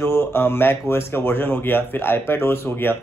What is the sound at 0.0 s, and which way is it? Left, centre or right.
Speech, left.